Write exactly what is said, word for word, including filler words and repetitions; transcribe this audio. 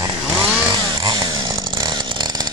(no speech)